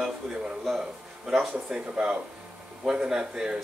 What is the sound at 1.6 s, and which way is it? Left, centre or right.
Speech, centre.